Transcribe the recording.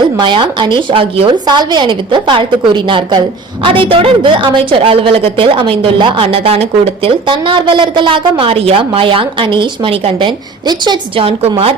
மயாங், அனீஷ் ஆகியோர் சால்வை அணிவித்து வாழ்த்து கூறினார்கள். அதைத் தொடர்ந்து அமைச்சர் அலுவலகத்தில் அமைந்துள்ள அன்னதான கூடத்தில் தன்னார்வலர்களாக மாறிய மயாங், அனீஷ், மணிகண்டன், ரிச்சர்ட்ஸ், ஜான்குமார்,